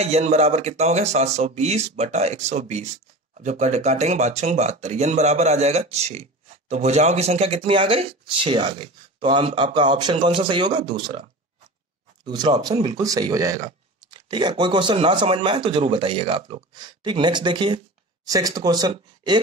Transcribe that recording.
यन बराबर कितना हो गया 720 बटा 120। अब जब काटेंगे 7 6 72, यन बराबर आ जाएगा 6। तो भुजाओं की संख्या कितनी आ गई, 6 आ गई। तो आपका ऑप्शन कौन सा सही होगा, दूसरा ऑप्शन बिल्कुल सही हो जाएगा। ठीक है, कोई क्वेश्चन ना समझ में आए तो जरूर बताइएगा आप लोग। ठीक, नेक्स्ट देखिए सिक्स्थ क्वेश्चन। एक